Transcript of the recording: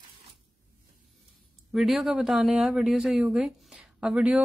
Video का बताने यार, वीडियो सही हो गई। अब वीडियो।